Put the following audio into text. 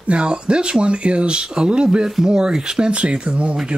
Now, this one is a little bit more expensive than the one we just